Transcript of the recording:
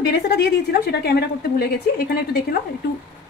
বেরেস্তাটা দিয়ে দিয়েছিলাম, সেটা ক্যামেরা করতে ভুলে গেছি। এখানে একটু দেখে নাও, একটু।